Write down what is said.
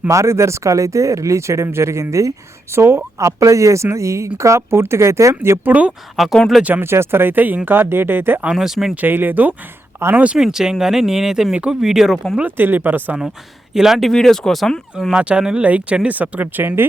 మార్గదర్శకాలు అయితే రిలీజ్ చేయడం జరిగింది. సో అప్లై చేసిన ఇంకా పూర్తిగా అయితే ఎప్పుడు అకౌంట్లో జమ చేస్తారైతే ఇంకా డేట్ అయితే అనౌన్స్మెంట్ చేయలేదు. అనౌన్స్మెంట్ చేయంగానే నేనైతే మీకు వీడియో రూపంలో తెలియపరుస్తాను. ఇలాంటి వీడియోస్ కోసం నా ఛానల్ లైక్ చేయండి, సబ్స్క్రైబ్ చేయండి.